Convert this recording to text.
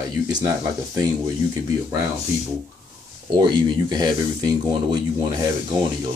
It's not like a thing where you can be around people or even you can have everything going the way you want to have it going in your